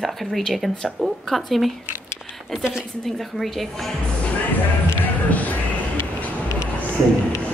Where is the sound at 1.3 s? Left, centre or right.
Centre.